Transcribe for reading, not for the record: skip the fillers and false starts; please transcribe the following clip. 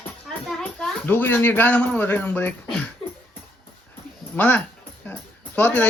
आता आहे का? दोघी जणी गाणं म्हणा बरं नंबर एक म्हणा स्वातीला.